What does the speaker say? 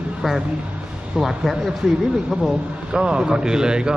แฟนสวัสดิ์แคท FC นิดหนึ่งครับผม ก็ก่อนอื่นเลยก็